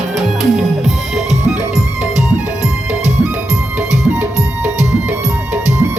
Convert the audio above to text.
(no speech)